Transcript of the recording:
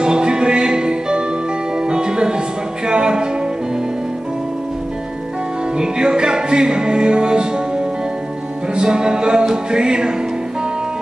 Molti dritti, quanti vetri spaccati, un Dio cattivo e noioso, preso nella dottrina.